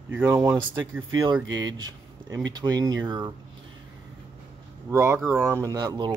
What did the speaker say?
You're going to want to stick your feeler gauge in between your rocker arm and that little